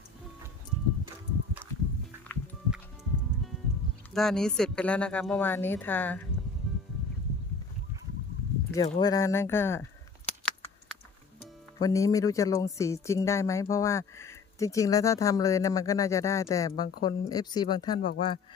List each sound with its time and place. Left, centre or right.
2.2 s music: centre
4.1 s speech: centre
8.7 s speech: centre
10.4 s typing: centre
11.8 s speech: centre